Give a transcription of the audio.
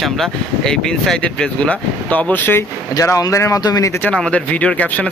আমরা এই বিন সাইজের ড্রেসগুলো। তো অবশ্যই যারা অনলাইনের মাধ্যমে নিতে চান, আমাদের ভিডিওর ক্যাপশনে।